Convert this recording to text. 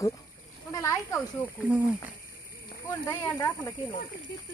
ಆಮೇಲೆ ಆಯ್ಕವು ಶೋಕು. ಫೋನ್ ದಯ್ಯಾಂಡ ಹಾಕೊಂಡ.